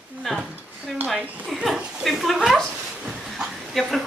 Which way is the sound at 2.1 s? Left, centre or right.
Centre.